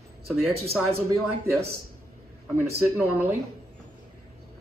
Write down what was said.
So the exercise will be like this. I'm going to sit normally.